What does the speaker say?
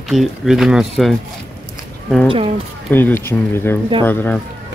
I vidimo se u idućem videu. Pozdrav!